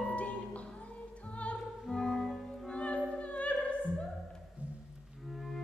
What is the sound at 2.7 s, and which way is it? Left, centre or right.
Music, left.